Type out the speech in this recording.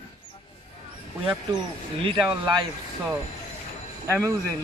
We have to lead our life so amusing.